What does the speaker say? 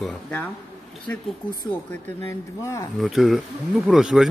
Да. Смотри, кусок, это, наверное, два. Ну ты, ну просто возьми.